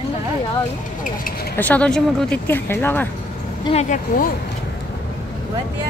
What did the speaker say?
Sau tôi chỉ muốn đu tiết tiết để lo à. Hai cha cũ.